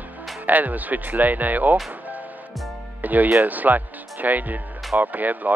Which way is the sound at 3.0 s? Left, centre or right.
Right.